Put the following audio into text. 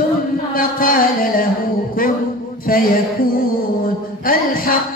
ثم قال له كن فيكون. الحق.